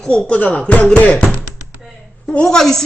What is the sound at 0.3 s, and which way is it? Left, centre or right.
Speech, left.